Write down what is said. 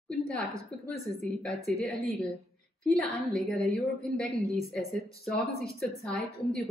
Guten Tag, ich begrüße Sie bei CDR Legal. Viele Anleger der European Wagon Lease Asset sorgen sich zurzeit um die